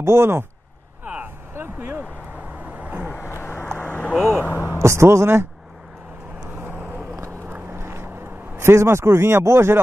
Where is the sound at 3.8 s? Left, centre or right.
Left.